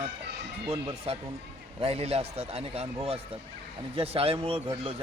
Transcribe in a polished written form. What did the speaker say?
जीवनभर साठवून राहिलेले असतात, अनेक अनुभव असतात आणि ज्या शाळेमुळं घडलो, ज्या